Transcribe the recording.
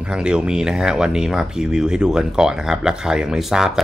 ทาง realme นะฮะวันนี้มา preview ให้ดูกันก่อนนะครับ ราคายังไม่ทราบแต่